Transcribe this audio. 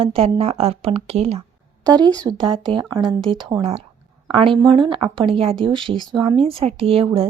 त्यांना अर्पण केला तरीसुद्धा ते आनंदित होणार. आणि म्हणून आपण या दिवशी स्वामींसाठी एवढं.